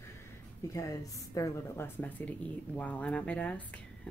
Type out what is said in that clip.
because they're a little bit less messy to eat while I'm at my desk.